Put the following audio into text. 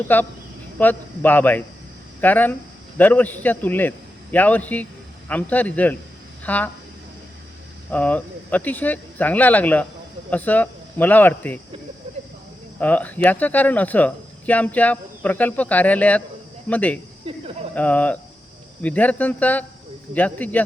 कौतुकास्पद बाब आहे, कारण दरवर्षीच्या तुलनेत यावर्षी आमचा रिझल्ट हा अतिशय चांगला लागला असं मला वाटते. याचं कारण असं की आमच्या प्रकल्प कार्यालयामध्ये विद्यार्थ्यांचा जास्तीत जास्त.